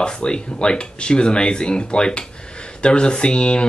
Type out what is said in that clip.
Like, she was amazing. Like, there was a scene.